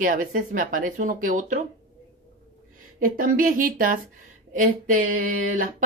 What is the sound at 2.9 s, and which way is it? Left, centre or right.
Speech, right.